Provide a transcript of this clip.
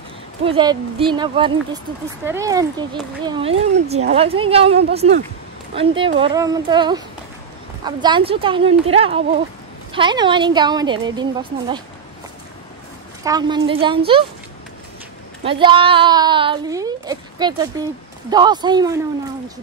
पूजा दिन पर्ने त्यस्तो त्यस्तो रे। अनि के के के होइन, म झ्याउ लाग्छ है गाउँमा बस्न। अनि त्यही भएर म त अब जान्छु काठमाडौँतिर। अब छैन अनि गाउँमा धेरै दिन बस्नलाई। काठमाडौँ जान्छु मजाले, एकैचोटि दसैँ मनाउन आउँछु।